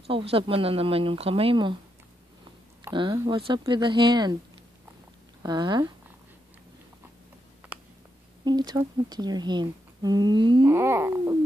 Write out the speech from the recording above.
Kausap mo na naman yung kamay mo. Huh? What's up with the hand? Huh? Are you talking to your hand? Mm.